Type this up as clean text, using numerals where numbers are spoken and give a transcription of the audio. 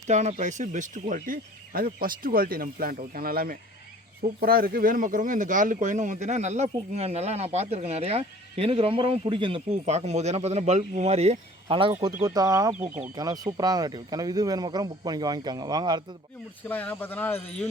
பெஸ்ட்டான price, best quality, அது first quality நம்ம பிளான்ட். ஓகே, எல்லாமே சூப்பராக இருக்குது. வேணுமாக்கிறவங்க இந்த கார்லிக் ஒயினும் பார்த்தீங்கன்னா நல்லா பூக்குங்க. நல்லா நான் பார்த்துருக்கேன் நிறையா. எனக்கு ரொம்ப ரொம்ப பிடிக்கும் இந்த பூ பார்க்கும்போது. ஏன்னா பார்த்தீங்கன்னா பல்பு மாதிரி அழகாக கொத்து கொத்தாக பூக்கும். ஓகேங்களா, சூப்பரான ரேட்டு. ஓகேங்களா, இது வேணுமாக்கிறவங்க புக் பண்ணி வாங்கிக்கோங்க. வாங்க அடுத்தது முடிச்சுக்கலாம். ஏன்னா பார்த்தீங்கன்னா இது.